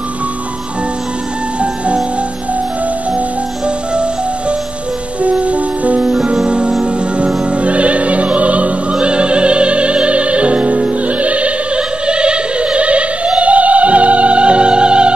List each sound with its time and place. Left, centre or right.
3.6 s music: right
7.5 s opera: right
8.9 s music: right